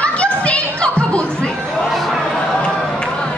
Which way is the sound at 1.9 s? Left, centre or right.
Centre.